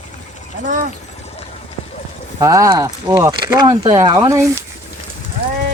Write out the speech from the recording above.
Hello. હા, ઓ ક્યાં હંત આવો નહીં.